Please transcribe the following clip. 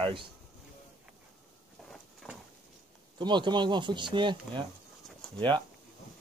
Juist. Kom maar, kom maar, kom maar, voetjes neer. Ja. Ja.